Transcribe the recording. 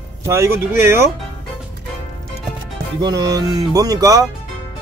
자, 이건 누구예요? 이거는 뭡니까?